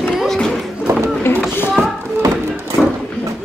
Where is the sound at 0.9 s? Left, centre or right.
Right.